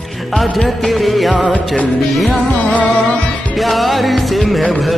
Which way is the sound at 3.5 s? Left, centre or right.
Centre.